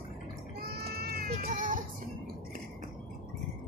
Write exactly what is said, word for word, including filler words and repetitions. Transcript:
Tiga.